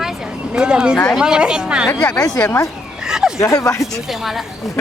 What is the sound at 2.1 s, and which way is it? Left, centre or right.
Speech, left.